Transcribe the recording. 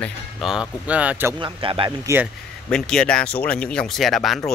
Này, đó cũng trống lắm cả bãi bên kia. Bên kia đa số là những dòng xe đã bán rồi.